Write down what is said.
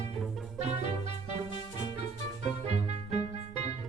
(no speech)